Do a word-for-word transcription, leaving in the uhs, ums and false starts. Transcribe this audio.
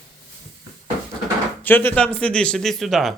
Чого ти там сидиш? Іди сюди.